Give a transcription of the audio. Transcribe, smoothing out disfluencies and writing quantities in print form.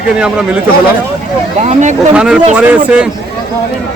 নিয়ে আমরা মিলিত হলাম। ওখানের পরে এসে।